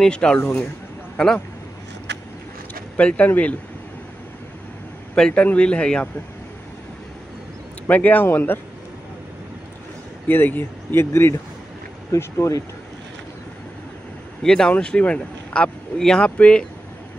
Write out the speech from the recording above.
Installed होंगे, है ना। Pelton wheel, Pelton wheel है यहाँ पे, मैं गया हूँ अंदर। ये देखिए, ये grid to store it, ये down stream and है। आप यहाँ पे।